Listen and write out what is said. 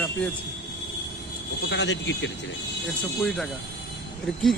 পেয়েছি। কত টাকা দিয়ে টিকিট কেটেছিলেন? 120 টাকা। এটা কি?